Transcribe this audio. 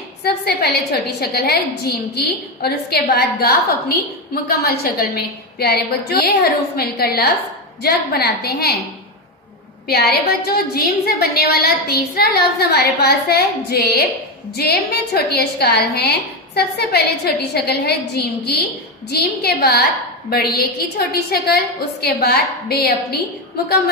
सबसे पहले छोटी शक्ल है जीम की और उसके बाद गाफ अपनी मुकम्मल शक्ल में। प्यारे बच्चों, ये हरूफ मिलकर लफ्ज जग बनाते हैं। प्यारे बच्चों, जीम से बनने वाला तीसरा लफ्ज हमारे पास है जेब। जेब में छोटी अशकाल हैं। सबसे पहले छोटी शक्ल है जीम की, जीम के बाद बड़ी ए की छोटी शक्ल, उसके बाद बे अपनी मुकम्मल।